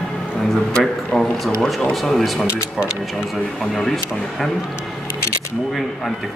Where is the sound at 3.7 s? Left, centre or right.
Centre.